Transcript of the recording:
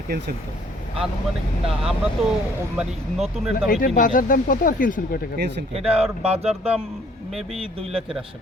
কিনছেন তো? আনুমানিক না, আমরা তো মানে নতুনের দামে কিনি না। এটার বাজার দাম কত আর কিনছেন কয় টাকা? কিনছেন কত? এটার বাজার দাম মেবি 2 লাখের আশেপাশে।